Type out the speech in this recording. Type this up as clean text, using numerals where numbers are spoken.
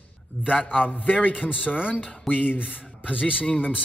that are very concerned with positioning themselves.